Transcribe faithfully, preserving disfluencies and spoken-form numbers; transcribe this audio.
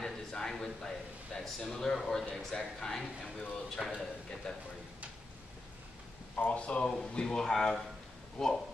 A design with like that similar or the exact kind, and we will try to get that for you. Also, we will have, well,